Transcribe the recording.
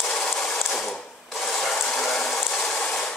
Toch wel. Zacht te zijn.